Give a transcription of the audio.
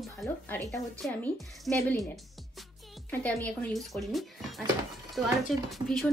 ভালো। আর এটা হচ্ছে আমি মেবেলিনের, এটা আমি এখনো ইউজ করিনি। আচ্ছা, তো আর হচ্ছে ভীষণ।